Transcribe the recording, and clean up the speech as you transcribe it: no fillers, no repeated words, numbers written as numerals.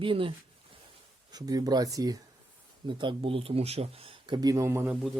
Кабіни, щоб вібрації не так було, тому що кабіна у мене буде.